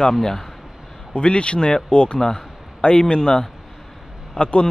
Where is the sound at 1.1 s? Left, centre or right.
Left.